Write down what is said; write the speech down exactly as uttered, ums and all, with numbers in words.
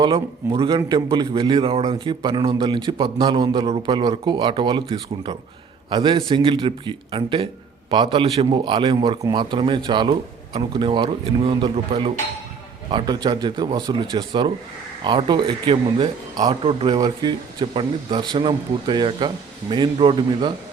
కేవలం మురుగన్ టెంపుల్కి వెళ్ళి రావడానికి పన్నెండు వందల నుంచి పద్నాలుగు వందల రూపాయల వరకు ఆటో వాళ్ళు తీసుకుంటారు. అదే సింగిల్ ట్రిప్కి, అంటే పాతాళ శంభు ఆలయం వరకు మాత్రమే చాలు అనుకునేవారు ఎనిమిది వందల రూపాయలు ఆటో ఛార్జ్ అయితే వసూలు చేస్తారు. ఆటో ఎక్కే ముందే ఆటో డ్రైవర్కి చెప్పండి, దర్శనం పూర్తయ్యాక మెయిన్ రోడ్డు మీద.